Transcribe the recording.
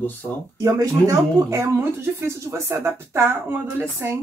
Adoção. E ao mesmo tempo mundo. É muito difícil de você adaptar um adolescente.